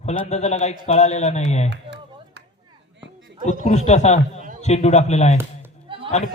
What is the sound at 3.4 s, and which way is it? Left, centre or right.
Speech, left.